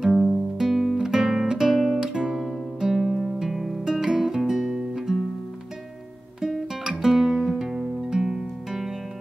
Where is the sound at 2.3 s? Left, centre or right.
Centre.